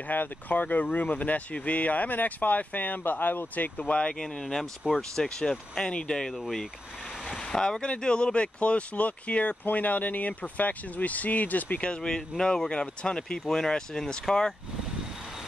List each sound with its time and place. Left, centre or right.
0.1 s speech: left
3.0 s speech: left
4.1 s speech: centre; by 11.8 s left
11.8 s speech: left